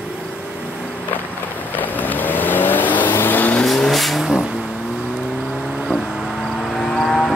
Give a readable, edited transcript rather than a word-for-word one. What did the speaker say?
(no speech)